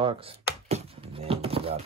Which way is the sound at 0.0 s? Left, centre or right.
Centre.